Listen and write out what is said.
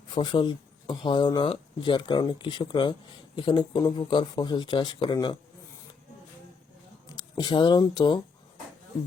ফসল হয় না, যার কারণে কৃষকরা এখানে কোনো প্রকার ফসল চাষ করে না। সাধারণত।